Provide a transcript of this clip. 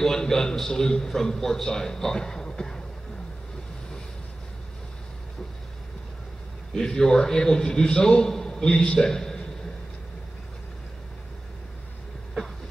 One gun salute from Portside Park. If you are able to do so, please stand.